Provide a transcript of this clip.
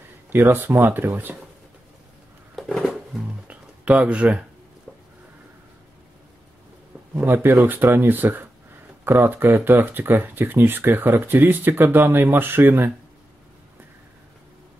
и рассматривать. Также на первых страницах краткая тактика, техническая характеристика данной машины.